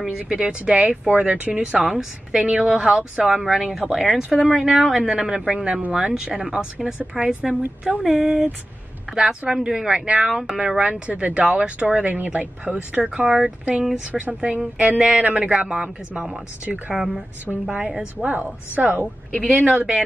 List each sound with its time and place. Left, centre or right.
0.3 s speech: centre
1.9 s speech: centre
16.2 s speech: centre
16.6 s speech: right
16.9 s speech: centre
18.1 s speech: right